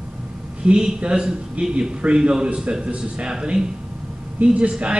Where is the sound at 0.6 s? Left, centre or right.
Centre.